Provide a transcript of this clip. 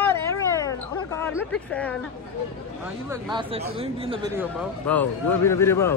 Aaron! Oh my god, I'm a big fan. You look mad sexy. Let me be in the video, bro. Bro, you want to be in the video, bro?